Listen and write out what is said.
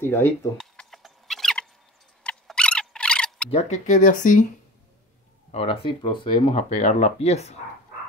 Tiradito. Ya que quede así, ahora sí procedemos a pegar la pieza.